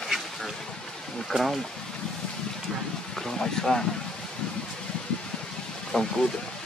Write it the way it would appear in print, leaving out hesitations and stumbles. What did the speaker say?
ក្រោមក្រោមឲ្យស្លាក្រោមគូត។